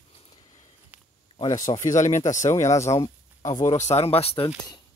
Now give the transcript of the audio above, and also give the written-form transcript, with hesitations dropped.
Olha só, fiz a alimentação e elas alvoroçaram bastante.